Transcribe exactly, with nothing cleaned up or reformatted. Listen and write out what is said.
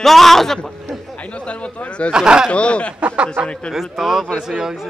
¡No! Se... Ahí no está el botón. Se desconectó. Se desconectó el Es todo, por eso yo hice.